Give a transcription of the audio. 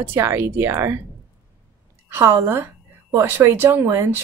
点儿一点儿。好了，我学中文。